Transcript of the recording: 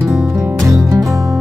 (no speech)